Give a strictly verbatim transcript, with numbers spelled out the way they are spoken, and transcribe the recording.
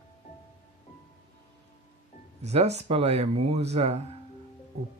Zaspala je muza u.